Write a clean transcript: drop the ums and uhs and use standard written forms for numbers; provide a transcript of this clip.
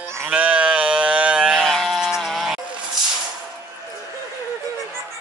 (no speech)